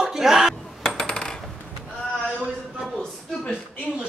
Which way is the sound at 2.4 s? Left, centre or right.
Centre.